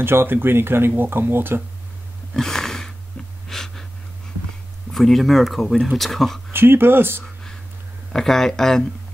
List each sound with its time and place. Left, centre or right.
0.0 s speech: right
2.3 s a sound: centre
3.4 s gasp: centre
4.9 s speech: centre
6.5 s speech: right
8.1 s speech: centre